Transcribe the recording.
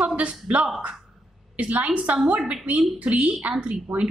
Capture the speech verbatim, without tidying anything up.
Of this block is lying somewhat between three and three point